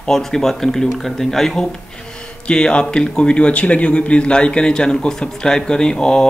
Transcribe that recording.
और उसके बाद कंक्लूड कर देंगे। I hope कि आपके को वीडियो अच्छी लगी होगी। प्लीज़ लाइक करें, चैनल को सब्सक्राइब करें और।